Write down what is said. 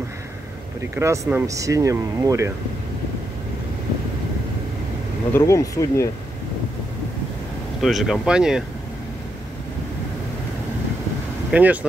Прекрасном синем море. На другом судне, в той же компании. Конечно,